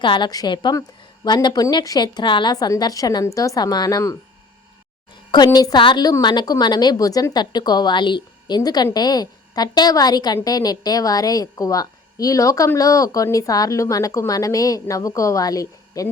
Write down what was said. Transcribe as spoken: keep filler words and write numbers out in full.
కాలక్షేపం వంద పుణ్యక్షేత్రాల సందర్శనంతో సమానం. కొన్నిసార్లు మనకు మనమే భుజం తట్టుకోవాలి. ఎందుకంటే తట్టేవారి కంటే నెట్టేవారే ఎక్కువ ఈ లోకంలో. కొన్నిసార్లు మనకు మనమే నవ్వుకోవాలి.